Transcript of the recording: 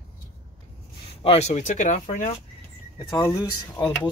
Alright, so we took it off right now. It's all loose, all the bolts.